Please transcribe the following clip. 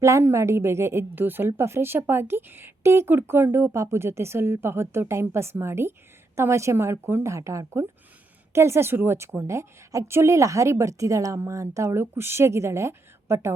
Plan ಮಾಡಿ ಬೇಗ ಎದ್ದು ಸ್ವಲ್ಪ ಫ್ರೆಶ್ ಅಪ್ ಆಗಿ ಟೀ ಕುಡ್ಕೊಂಡು ಪಾಪು ಜೊತೆ ಸ್ವಲ್ಪ ಹೊತ್ತು ಟೈಮ್ ಪಾಸ್ ಮಾಡಿ ತಮಾಷೆ ಮಾಡ್ಕೊಂಡು ಆಟ ಆಡ್ಕೊಂಡು ಕೆಲಸ ಶುರು ಹಚ್ಕೊಂಡೆ. ಆ್ಯಕ್ಚುಲಿ ಲಹರಿ ಬರ್ತಿದ್ದಾಳ ಅಮ್ಮ ಅಂತ ಅವಳು ಖುಷಿಯಾಗಿದ್ದಾಳೆ. ಬಟ್.